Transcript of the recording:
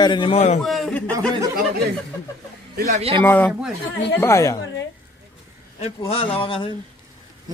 Ni modo. Ni modo. Vaya. Empujada van a hacer.